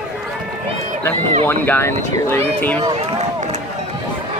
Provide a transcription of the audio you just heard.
That one guy in the cheerleading team.